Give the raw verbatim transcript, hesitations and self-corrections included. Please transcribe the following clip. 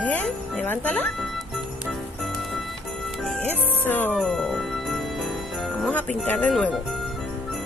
Levántala. Eso. Vamos a pintar de nuevo.